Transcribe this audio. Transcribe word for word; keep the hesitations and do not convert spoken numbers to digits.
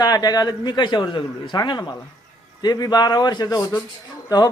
Attack आलं तर मी कशावर जगलो सांगा ना मला. ते बी बारा वर्षाचा होतो तेव्हा.